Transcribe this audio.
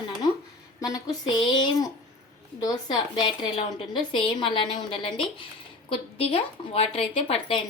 మనకు same dosa batter ఎలా ఉంటుందో సేమ్ అలానే ఉండాలండి. కొద్దిగా వాటర్ అయితే పడతాయండి.